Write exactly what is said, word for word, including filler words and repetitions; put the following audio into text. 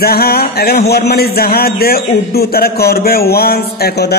যাহা, এখানে হোয়ার মানে যাহা, they would do তারা করবে, ওয়ান্স একদা।